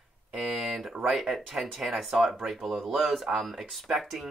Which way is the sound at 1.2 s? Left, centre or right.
Centre.